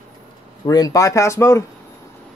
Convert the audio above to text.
We're in bypass mode.